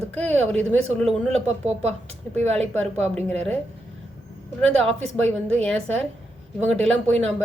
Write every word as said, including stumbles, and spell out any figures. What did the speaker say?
அதுக்கு அவர் எதுவுமே சொல்லலை. ஒன்றும் இல்லைப்பா, போப்பா, நீ போய் வேலையை பாருப்பா அப்படிங்கிறாரு. உடனே அந்த ஆஃபீஸ் பாய் வந்து, ஏன் சார் இவங்ககிட்ட எல்லாம் போய் நம்ம.